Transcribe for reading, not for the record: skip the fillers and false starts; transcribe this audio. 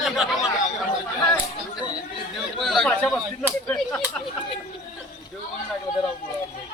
माझ्या बाबतीत.